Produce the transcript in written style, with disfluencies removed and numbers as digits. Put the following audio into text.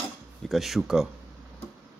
Ikashuka.